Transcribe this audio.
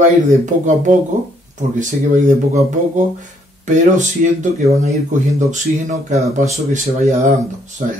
Va a ir de poco a poco, porque sé que va a ir de poco a poco, pero siento que van a ir cogiendo oxígeno cada paso que se vaya dando. O sea,